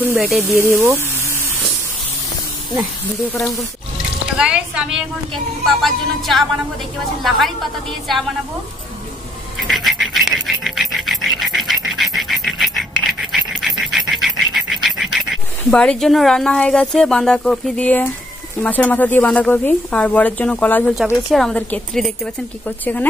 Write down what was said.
বেটে দিয়ে দিব। না ভিডিও করা। তো গাইস আমি এখন কেতলি পাপার জন্য চা বানাবো। দেখতে পাচ্ছেন লাহারি পাতা দিয়ে চা বানাবো। বাড়ির জন্য রান্না হয়ে গেছে বাঁধাকপি দিয়ে, মাছের মাথা দিয়ে বাঁধাকপি, আর বরের জন্য কলা ঝোল চাপিয়েছি। আর আমাদের কেত্রি দেখতে পাচ্ছেন কি করছে এখানে।